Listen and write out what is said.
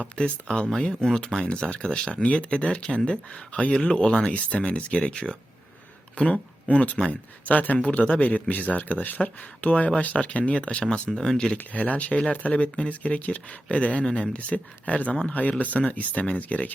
Abdest almayı unutmayınız arkadaşlar. Niyet ederken de hayırlı olanı istemeniz gerekiyor. Bunu unutmayın. Zaten burada da belirtmişiz arkadaşlar. Duaya başlarken niyet aşamasında öncelikle helal şeyler talep etmeniz gerekir ve de en önemlisi her zaman hayırlısını istemeniz gerekir.